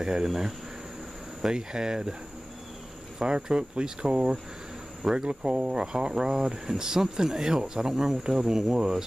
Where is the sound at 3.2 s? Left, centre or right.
Right.